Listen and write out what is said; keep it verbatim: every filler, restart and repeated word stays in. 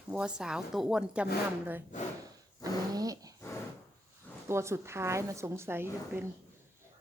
วัวสาวตัวอ้วนจำนำเลย อันนี้ ตัวสุดท้ายนะสงสัยจะเป็น